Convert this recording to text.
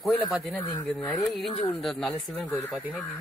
கோயில பாத்தீங்கன்னா இங்க நிறைய இடிஞ்சு விழுந்ததுனால சிவன் கோயில் பாத்தீங்கன்னா.